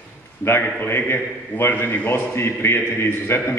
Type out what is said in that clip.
Drage kolege, uvaženi gosti i prijatelji, izuzetno mi